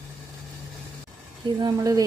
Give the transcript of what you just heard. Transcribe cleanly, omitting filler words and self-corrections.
ഇത് നമ്മൾ